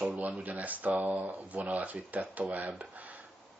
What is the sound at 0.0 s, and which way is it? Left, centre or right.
Speech, right.